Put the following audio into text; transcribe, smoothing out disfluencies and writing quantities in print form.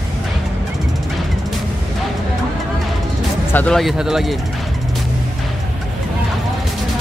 Satu lagi, satu lagi.